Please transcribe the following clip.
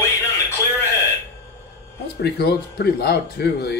Waiting on the clear ahead. That's pretty cool. It's pretty loud too.